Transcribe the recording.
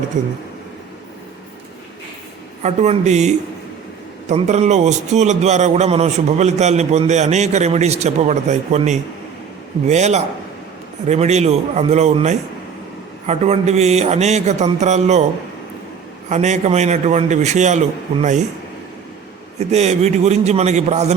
అటువంటి తంత్రంలో వస్తువుల ద్వారా కూడా మనం శుభ ఫలితాల్ని పొందే అనేక రెమెడీస్ చెప్పబడతాయి. కొన్ని వేల రెమెడీలు అందులో ఉన్నాయి. అటువంటివి అనేక తంత్రాల్లో అనేకమైనటువంటి విషయాలు ఉన్నాయి. అయితే వీటి గురించి మనకి ప్రాథమిక.